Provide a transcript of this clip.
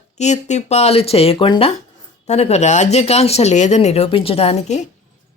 కీర్తిపాలు చేయకుండా తనకు రాజ్యకాంక్ష లేదని నిరూపించడానికి.